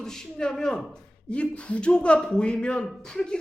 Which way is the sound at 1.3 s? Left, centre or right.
Left.